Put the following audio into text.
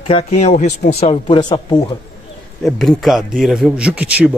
Quem é o responsável por essa porra? É brincadeira, viu? Juquitiba.